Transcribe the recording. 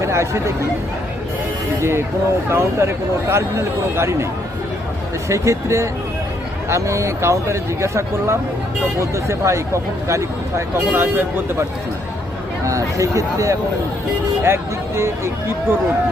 এখানে এসে দেখি যে কোনো কাউন্টারে, কোনো টার্মিনালে কোনো গাড়ি নেই। তো সেই ক্ষেত্রে আমি কাউন্টারে জিজ্ঞাসা করলাম, তো বলতেছে ভাই কখন গাড়ি কোথায় কখন আসবে আমি বলতে পারতেছি না। সেই ক্ষেত্রে এখন একদিক দিয়ে এই তীব্র রোদ।